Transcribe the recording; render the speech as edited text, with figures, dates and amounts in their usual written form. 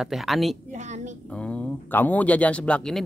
Teh Ani. Ya, Ani. Oh, kamu jajan seblak ini.